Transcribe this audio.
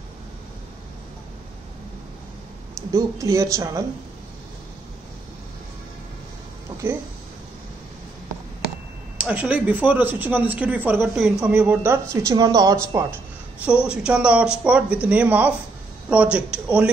Do clear channel. Okay. Actually, before switching on this kit, we forgot to inform you about that switching on the hotspot. So switch on the hotspot with name of project, only.